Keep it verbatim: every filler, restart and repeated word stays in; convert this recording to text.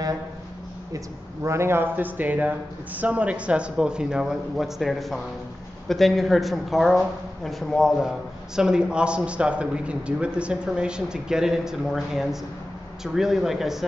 It's running off this data. It's somewhat accessible if you know what, what's there to find. But then you heard from Carl and from Waldo some of the awesome stuff that we can do with this information to get it into more hands, to really, like I said,